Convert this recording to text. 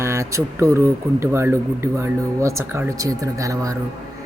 చుట్టూరు కుంటివాళ్ళు, గుడ్డివాళ్ళు, ఊచకాళ్ళు చేతులు గలవారు.